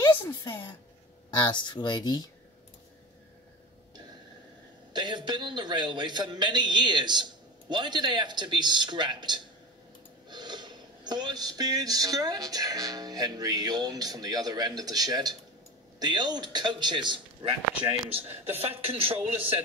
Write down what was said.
Isn't fair? Asked Lady. They have been on the railway for many years. Why do they have to be scrapped? What's being scrapped? Henry yawned from the other end of the shed. The old coaches, rapped James. The Fat Controller said.